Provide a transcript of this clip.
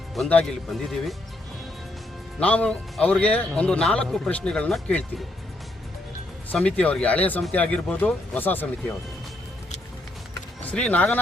ಒಂದಾಗಿ ಇಲ್ಲಿ ಬಂದಿದ್ದೀವಿ. ನಾವು ಅವ್ರಿಗೆ ಒಂದು ನಾಲ್ಕು ಪ್ರಶ್ನೆಗಳನ್ನ ಕೇಳ್ತೀವಿ ಸಮಿತಿಯವರಿಗೆ, ಹಳೆಯ ಸಮಿತಿ ಆಗಿರ್ಬೋದು, ಹೊಸ ಸಮಿತಿಯವ್ರಿಗೆ. ಶ್ರೀ ನಾಗನಾಥ.